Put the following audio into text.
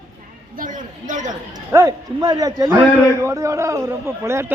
ஏய் சும்மா இருயா, செல்லு ரொம்ப விளையாட்டு.